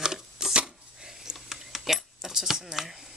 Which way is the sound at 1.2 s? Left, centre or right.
Centre.